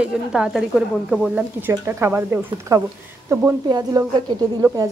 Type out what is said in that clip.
এই জন্য তাড়াতাড়ি করে বোনকে বললাম কিছু একটা খাবার দে, ওষুধ খাবো। তো বোন পেঁয়াজ লঙ্কা কেটে দিল, পেঁয়াজ।